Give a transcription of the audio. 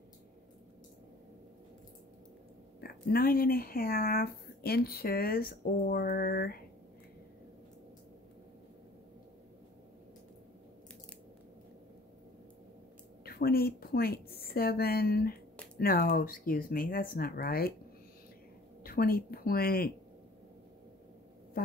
About 9.5 inches or 20.7, no, excuse me, that's not right. 20.5.